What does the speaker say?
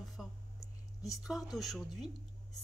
Enfants, l'histoire d'aujourd'hui.